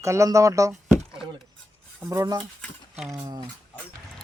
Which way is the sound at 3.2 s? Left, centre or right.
Right.